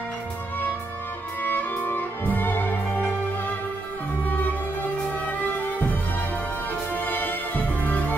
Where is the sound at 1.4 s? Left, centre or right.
Left.